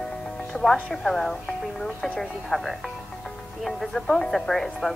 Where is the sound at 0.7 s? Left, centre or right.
Centre.